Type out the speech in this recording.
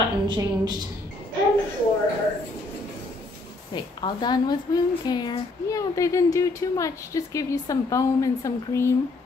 Button changed. 10th floor. They all done with wound care. Yeah, they didn't do too much. Just give you some foam and some cream.